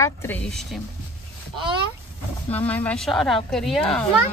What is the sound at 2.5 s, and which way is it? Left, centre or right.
Speech, centre.